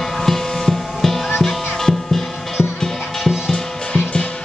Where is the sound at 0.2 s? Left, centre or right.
Centre.